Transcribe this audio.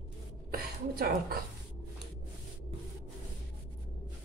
وتعركوا.